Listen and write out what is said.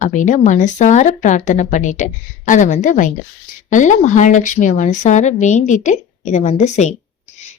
அப்படின்னு மனசார பிரார்த்தனை பண்ணிட்டு அதை வந்து வைங்க. நல்ல மகாலட்சுமியை மனசார வேண்டிட்டு இதை வந்து செய்யும்.